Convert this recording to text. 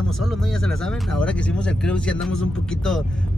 Solos, ¿no? Ya se la saben. Ahora que hicimos el crew sí andamos un poquito.